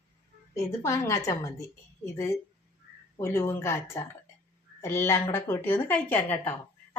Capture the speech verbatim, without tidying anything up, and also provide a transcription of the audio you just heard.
ഇത് മാങ്ങാ ചമ്മന്തി, ഇത് ഉലുവും കാച്ചാറ്, എല്ലാം കൂടെ കൂട്ടി ഒന്ന് കഴിക്കാം കേട്ടോ.